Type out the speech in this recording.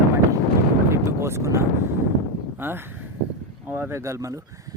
అని ఇట్టు పోసుకున్నా. అవే గల్మలు.